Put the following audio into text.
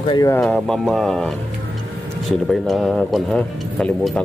Kay Mama, sino ba yun na kwan ha? Kalimutan.